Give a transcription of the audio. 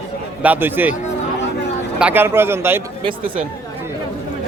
দাঁত হইছে, টাকার প্রয়োজন তাই বেচতেছেন।